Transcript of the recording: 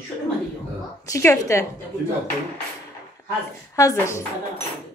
Şunu mu diyor? Çiğ köfte. Kim yaptı onu? Hazır. Hazır.